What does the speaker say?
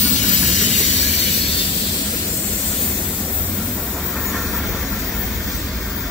(no speech)